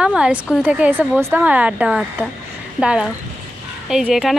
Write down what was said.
আর school থেকে এসে বসতাম আর আড্ডা মারতাম। দাঁড়াও, এই যে এখানে।